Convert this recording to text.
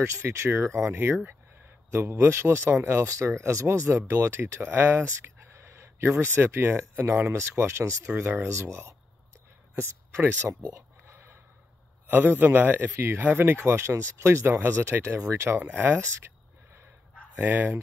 Search feature on here, the wish list on Elfster, as well as the ability to ask your recipient anonymous questions through there as well. It's pretty simple. Other than that, if you have any questions, please don't hesitate to ever reach out and ask. And